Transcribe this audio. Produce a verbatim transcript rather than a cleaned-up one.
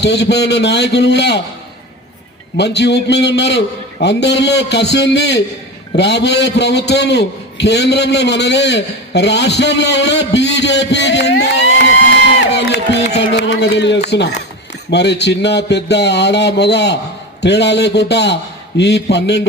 Stage పై ఉన్న నాయకులు కూడా మంచి ఊపు మీద ఉన్నారు. అందరిలో కసి ఉంది. రాబోయే ప్రభుత్వము కేంద్రంలో మనదే, రాష్ట్రంలో కూడా బీజేపీ జెండా అని చెప్పి ఈ సందర్భంగా తెలియజేస్తున్నా. మరి చిన్న పెద్ద ఆడ మగ తేడా లేకుండా ఈ పన్నెండు.